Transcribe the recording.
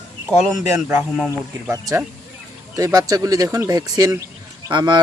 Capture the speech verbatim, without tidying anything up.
Colombian Brahma মুরগির বাচ্চা। তো এই বাচ্চাগুলি দেখুন, ভ্যাকসিন আমার।